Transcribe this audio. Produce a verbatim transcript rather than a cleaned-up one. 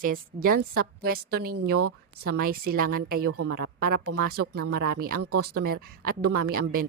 Dyan sa pwesto ninyo sa may silangan kayo humarap para pumasok ng marami ang customer at dumami ang benta.